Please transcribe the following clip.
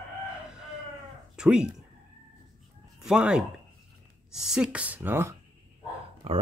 3, 5, 6, no?